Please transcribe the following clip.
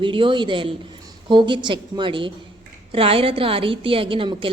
Video ಇದೆ, ಅಲ್ಲಿ ಹೋಗಿ ಚೆಕ್ ಮಾಡಿ. ರಾಯರ ಹತ್ರ ಆ ರೀತಿಯಾಗಿ ನಮ್ಮ.